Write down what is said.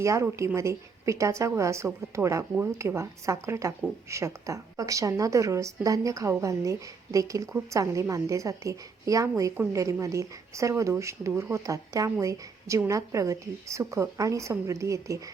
या रोटीमध्ये पिठाचा गोळासोबत थोडा गूळ किंवा साखर टाकू शकता. पक्ष्यांना दररोज धान्य खाऊ घालणे देखील खूप चांगले मानले जाते. यामुळे कुंडलीमधील सर्व दोष दूर होतात. त्यामुळे जीवनात प्रगती, सुख आणि समृद्धी येते.